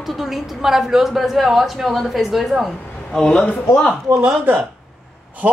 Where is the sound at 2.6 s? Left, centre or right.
Centre.